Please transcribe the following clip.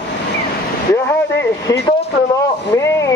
やはり一つの民。